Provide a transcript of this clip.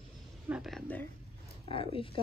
My bad there. Alright, we've got